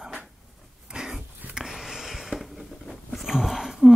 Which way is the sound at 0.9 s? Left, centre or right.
Centre.